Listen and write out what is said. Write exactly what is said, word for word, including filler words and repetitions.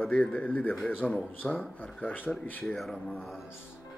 Değil de elli defa ezan okunsa arkadaşlar işe yaramaz.